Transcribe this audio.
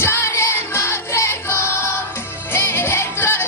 Ngjarjen më trego, e le të.